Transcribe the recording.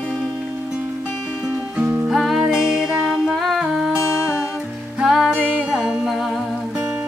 Hare Rama, Hare Rama.